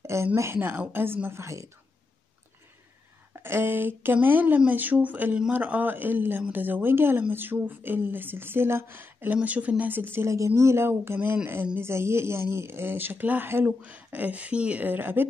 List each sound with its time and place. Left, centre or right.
0.0 s a sound: right
0.6 s speech: right
1.4 s speech: right
3.3 s speech: right
10.2 s speech: right
13.7 s speech: right